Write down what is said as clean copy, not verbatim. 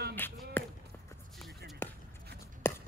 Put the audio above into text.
Come here, come here.